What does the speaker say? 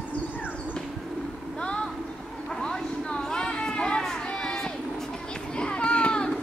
No! Głośno! Głośniej! Nie słychać.